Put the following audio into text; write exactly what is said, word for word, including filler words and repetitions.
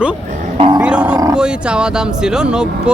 বিরানব্বই চাওয়া দাম ছিল, নব্বই।